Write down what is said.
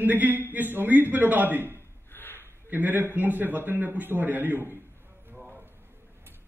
जिंदगी इस उम्मीद पे लौटा दी कि मेरे खून से वतन में कुछ तो हरियाली होगी।